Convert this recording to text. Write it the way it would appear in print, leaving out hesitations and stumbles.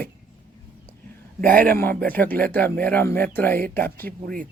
ડાયરામાં બેઠક લેતા મેરામ મેત્રાએ તાપસીપુરી.